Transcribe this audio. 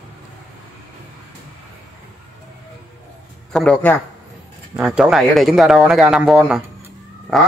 Không được nha. Chỗ này thì chúng ta đo nó ra 5V nè. Đó.